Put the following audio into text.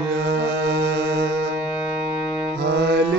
Hallelujah.